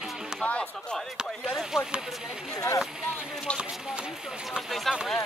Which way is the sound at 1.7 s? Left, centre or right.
Centre.